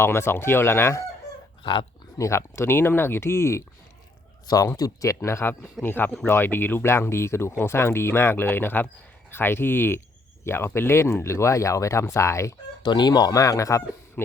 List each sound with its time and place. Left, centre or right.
0.0 s speech: left
2.1 s speech: left
4.4 s speech: left
5.8 s speech: left
12.8 s speech: left